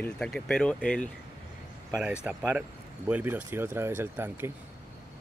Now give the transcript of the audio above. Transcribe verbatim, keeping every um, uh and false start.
El tanque, pero él para destapar vuelve y los tira otra vez al tanque.